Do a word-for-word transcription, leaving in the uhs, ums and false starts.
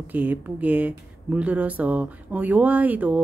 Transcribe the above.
이렇게 예쁘게 물들어서 어, 요 아이도.